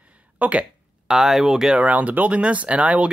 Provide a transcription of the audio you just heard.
Okay, I will get around to building this, and I will